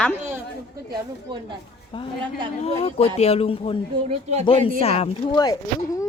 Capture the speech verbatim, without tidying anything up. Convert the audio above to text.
เออก๋วยเตี๋ยวลุงพลน่ะ ป้า ก๋วยเตี๋ยวลุงพล ดูดูตัว เบิ้ลสามถ้วยอื้อหื